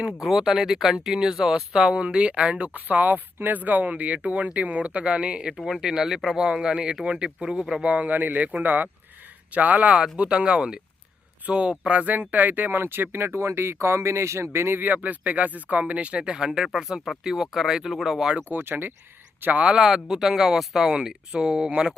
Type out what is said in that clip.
Growth అనేది కంటిన్యూస్గా వస్తూ ఉంది అండ్ సాఫ్ట్నెస్గా ఉంది. ఎటువంటి ముడత కానీ, ఎటువంటి నల్లి ప్రభావం కానీ, ఎటువంటి పురుగు ప్రభావం కానీ లేకుండా చాలా అద్భుతంగా ఉంది. సో ప్రజెంట్ అయితే మనం చెప్పినటువంటి ఈ combination Benevia plus Pegasus combination అయితే 100% ప్రతి ఒక్క రైతులు కూడా వాడుకోవచ్చండి. చాలా అద్భుతంగా వస్తూ ఉంది. సో మనకు.